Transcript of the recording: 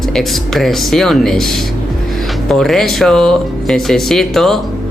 Expresiones. Por eso necesito.